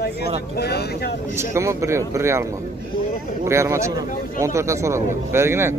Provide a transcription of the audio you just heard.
Chiqdimi 1,5? 1,5 chiqdi. 14 dan so'radilar. Bergina.